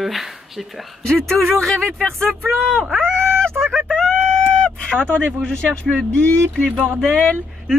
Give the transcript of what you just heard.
J'ai peur. J'ai toujours rêvé de faire ce plan. Ah, je suis trop contente. Alors, attendez, faut que je cherche le bip, les bordels.